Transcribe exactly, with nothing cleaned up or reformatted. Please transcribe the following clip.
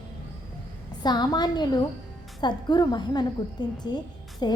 సామాన్యులు సద్గురు మహిమను గుర్తించి.